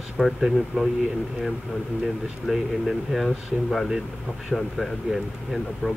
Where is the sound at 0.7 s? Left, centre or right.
Right.